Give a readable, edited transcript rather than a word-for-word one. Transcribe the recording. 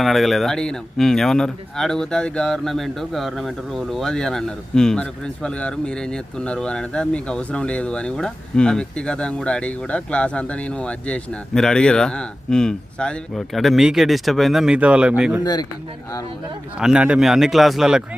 అడగలేదా? అడిగినాం. ఏమన్నారు? అడిగితే అది గవర్నమెంట్ రూలు అది అని అన్నారు. మరి ప్రిన్సిపల్ గారు మీరేం చేస్తున్నారు అని అంటే అది మీకు అవసరం లేదు అని కూడా ఆ వ్యక్తిగతంగా కూడా అడిగి కూడా క్లాస్ అంతా నేను అది చేసిన. మీరు అడిగారా? ఆ. చదివి. ఓకే, అంటే మీకే డిస్టర్బ్ అయిందా మిగతా వాళ్ళకి మీకు? అందరికి ఆల్మోస్ట్. అన్ని అంటే మీ అన్ని క్లాసులలో?